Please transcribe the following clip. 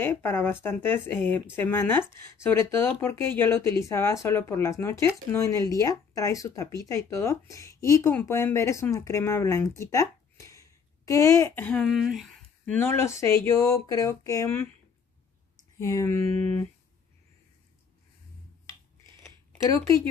Para bastantes semanas, sobre todo porque yo la utilizaba solo por las noches, no en el día. Trae su tapita y todo. Y como pueden ver, es una crema blanquita que no lo sé, yo creo que